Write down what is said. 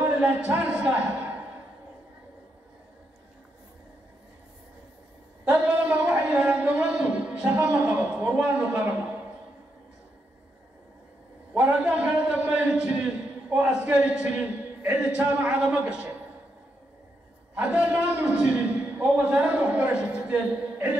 Somaliland jaaniskaa helay. Dad badan baa waxay yidhahdaan dowladdu shaqo ma qabato. War waanu qabana. War haddaan kala dambayni jirin oo askari jirin, cidi jaamacada ma gasheen. Haddaan maamul jirin oo wasaaradda waxbarasho jirteen, cidi.